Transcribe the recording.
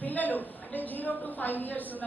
పిల్లలు అంటే 0 to 5 years ఉన్న.